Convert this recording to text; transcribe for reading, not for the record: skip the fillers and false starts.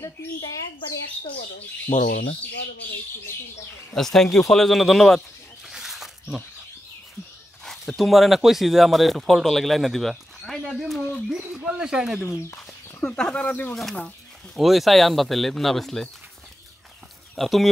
তিনটা একবারে এত বড়। বড় বড় না? বড় বড় ছিল তিনটা। আচ্ছা, thank you, ফলের জন্য ধন্যবাদ। তোমার না কইছি যে আমার একটু ফল টল লাগলে আইনা দিবা। আইনা দিমু, বিক্রি করলে সে আইনা দিমু, তাছাড়া দিমু কেন না। ওই চাই আনবা তাইলে, না বেচলে। আর তুমি।